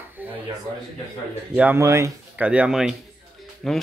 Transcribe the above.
E agora ele quer sair aqui. E a mãe? Cadê a mãe? Não.